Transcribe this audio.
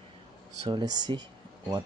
So let's see what.